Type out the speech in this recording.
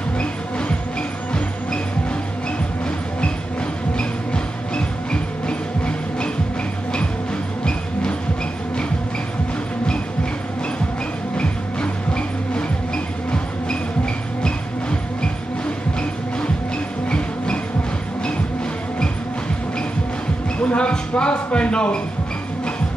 Und habt Spaß beim Laufen.